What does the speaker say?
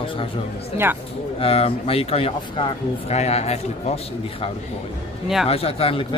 Als haar zoon. Ja. Maar je kan je afvragen hoe vrij hij eigenlijk was in die Gouden Kooi. Ja. Maar hij is uiteindelijk